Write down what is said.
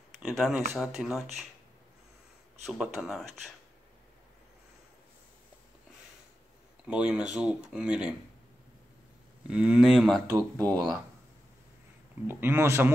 11 sati noći, subota navečer. Boli me zub, umirem. Nema tog bola. Imao sam.